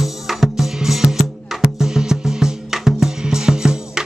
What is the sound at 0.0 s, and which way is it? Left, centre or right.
Music, centre.